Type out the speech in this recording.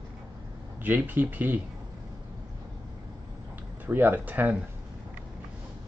JPP. 3 out of 10.